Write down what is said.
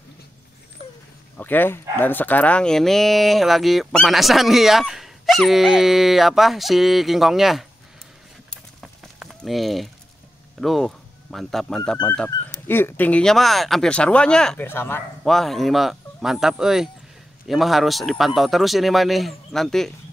Oke, dan sekarang ini lagi pemanasan nih ya. Si apa? Si King Kongnya. Nih. Aduh, mantap, mantap, mantap. Ih, tingginya mah hampir sarua nya. Hampir sama. Wah, ini mah mantap euy. Ini mah harus dipantau terus ini mah nih nanti.